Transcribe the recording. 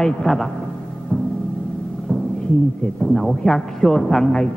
いたら、親切なお百姓さんがい。